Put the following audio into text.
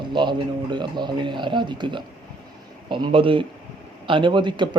അള്ളാഹുവിനോട് അള്ളാഹുവിനെ ആരാധിക്കുക. 9, അനുവദിക്കപ്പെട്ട.